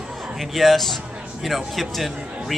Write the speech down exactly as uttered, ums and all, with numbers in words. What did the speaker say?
And yes, you know, Kiptyn.